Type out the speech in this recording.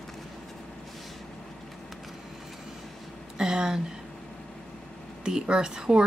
And the Earth Horse.